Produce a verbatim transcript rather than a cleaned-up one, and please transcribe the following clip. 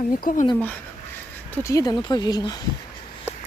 Нікого нема. Тут їде, ну, повільно.